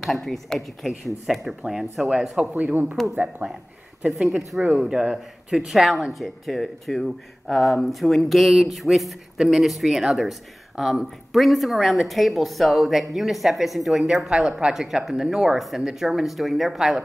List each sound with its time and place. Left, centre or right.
0.0 s speech: centre
1.2 s speech: centre
2.4 s speech: right
4.1 s speech: centre